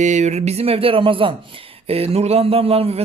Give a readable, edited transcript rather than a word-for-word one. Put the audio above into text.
Bizim Evde Ramazan. Nurdan Damlan ve